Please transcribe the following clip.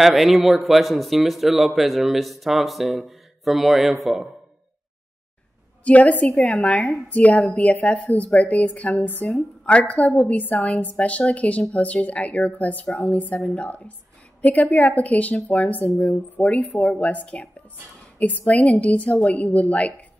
Have any more questions, see Mr. Lopez or Ms. Thompson for more info. Do you have a secret admirer? Do you have a BFF whose birthday is coming soon? Art Club will be selling special occasion posters at your request for only $7. Pick up your application forms in room 44 West Campus. Explain in detail what you would like.